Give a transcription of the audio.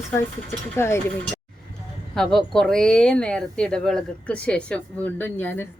പഴിപ്പിച്ചിട്ട് കാര്യമില്ല. അപ്പോൾ കുറേ നേരത്തെ ഇടവേളകൾക്ക് ശേഷം വീണ്ടും ഞാൻ